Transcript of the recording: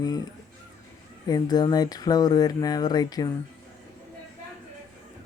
എന്ത് നന്നായിട്ട് ഫ്ലവർ വരുന്ന വെറൈറ്റിയാണ്.